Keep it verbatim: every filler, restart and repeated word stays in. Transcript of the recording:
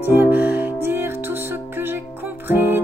Dire, dire tout ce que j'ai compris.